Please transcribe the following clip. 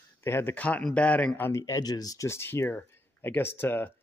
They had the cotton batting on the edges just here, I guess to